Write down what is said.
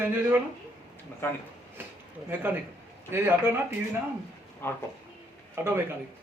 ఏం చేసేవాడు? Mechanic. Mechanic. ఏది, ఆటోనా, టీవీనా? Auto. Auto mechanic.